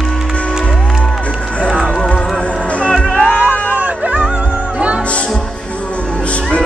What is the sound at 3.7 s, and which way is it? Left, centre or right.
Music, right.